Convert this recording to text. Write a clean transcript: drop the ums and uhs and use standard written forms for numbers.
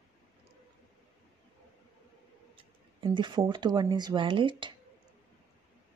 And the fourth one is wallet.